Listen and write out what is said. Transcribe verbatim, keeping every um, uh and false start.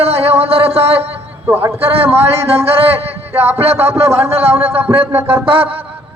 हे वंजाऱ्याचा आहे, तो हटकर आहे, माळी, धनगर आहे, ते आपल्यात आपलं भांडण लावण्याचा प्रयत्न करतात.